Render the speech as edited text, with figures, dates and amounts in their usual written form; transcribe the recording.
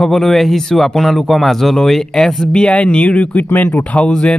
খবৰ লৈ আহিছোঁ আপোনালোকৰ মাজলৈ। SBI new recruitment two thousand।